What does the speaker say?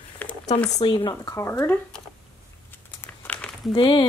It's on the sleeve, not the card. Then